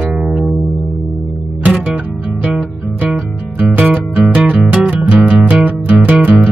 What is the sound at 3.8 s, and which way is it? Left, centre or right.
Music, centre.